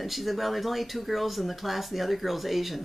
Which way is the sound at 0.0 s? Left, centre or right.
Centre.